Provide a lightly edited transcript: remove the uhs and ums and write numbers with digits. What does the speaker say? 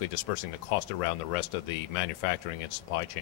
Dispersing the cost around the rest of the manufacturing and supply chain.